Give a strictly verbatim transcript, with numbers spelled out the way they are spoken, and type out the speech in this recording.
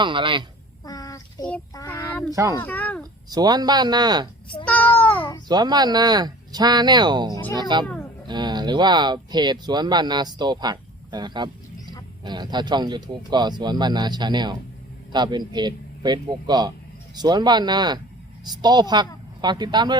องอะไร ฝากติดตาม ช่อง ช่อง สวนบ้านนา สโต สวนบ้านนา Channel นะครับอ่าหรือว่าเพจสวนบ้านนาสโตผักนะครับ อ่าถ้าช่อง YouTube ก็สวนบ้านนา Channel ถ้าเป็นเพจ Facebook ก็สวนบ้านนาสโตผักฝากติดตามด้วย.